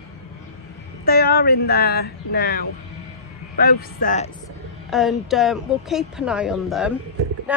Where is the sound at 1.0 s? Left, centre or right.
Left.